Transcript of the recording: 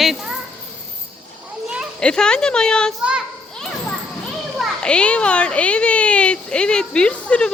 Evet. Efendim Ayaz. E var, evet. Evet, bir sürü.